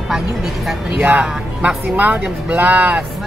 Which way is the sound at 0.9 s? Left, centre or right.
Right.